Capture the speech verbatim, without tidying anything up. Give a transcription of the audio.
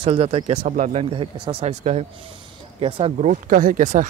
चल जाता है कैसा ब्लड लाइन का है, कैसा साइज़ का है, कैसा ग्रोथ का है, कैसा।